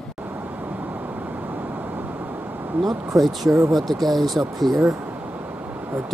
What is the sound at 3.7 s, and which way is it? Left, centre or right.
Speech, centre.